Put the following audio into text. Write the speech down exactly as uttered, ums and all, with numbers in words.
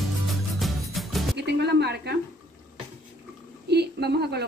Aquí tengo la marca y vamos a colocar.